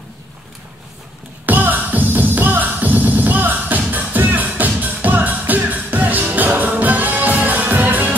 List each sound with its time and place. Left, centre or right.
1.4 s music: right